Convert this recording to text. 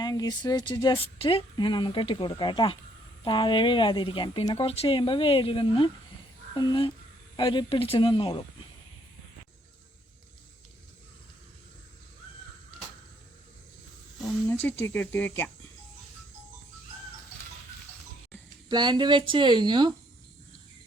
ഹാങ്കീസ് വെച്ച് ജസ്റ്റ് ഇങ്ങനെ ഒന്ന് കെട്ടിക്കൊടുക്കാം കേട്ടോ, താഴെ വീഴാതിരിക്കാൻ. പിന്നെ കുറച്ച് കഴിയുമ്പോൾ വേര് വന്ന് ഒന്ന് അവർ പിടിച്ച് നിന്നോളും. ഒന്ന് ചുറ്റി കെട്ടി വെക്കാം. പ്ലാന്റ് വെച്ച് കഴിഞ്ഞു.